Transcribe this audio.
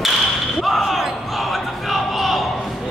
Oh, it's a foul ball!